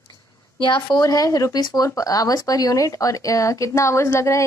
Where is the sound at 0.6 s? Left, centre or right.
Left.